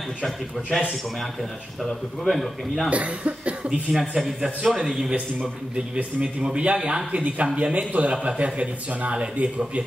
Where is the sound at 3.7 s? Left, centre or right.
Centre.